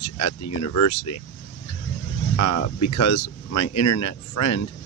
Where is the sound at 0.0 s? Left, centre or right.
Left.